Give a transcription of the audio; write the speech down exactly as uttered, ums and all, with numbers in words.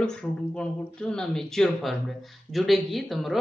ଫ୍ରୁଟ୍କୁ କ'ଣ କରୁଛୁ ନା ମେଚ୍ୟୁର ଫର୍ମରେ, ଯେଉଁଟାକି ତମର।